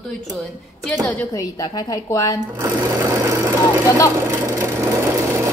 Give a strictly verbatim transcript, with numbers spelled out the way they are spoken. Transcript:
对准，接着就可以打开开关，好，关动。